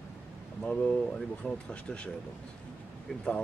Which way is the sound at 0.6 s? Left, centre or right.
Centre.